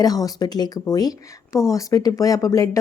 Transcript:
ഹോസ്പിറ്റലിലേക്ക് പോയി. അപ്പോൾ ഹോസ്പിറ്റലിൽ പോയി അപ്പോൾ ബ്ലഡ്.